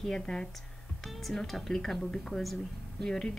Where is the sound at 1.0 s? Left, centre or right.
Centre.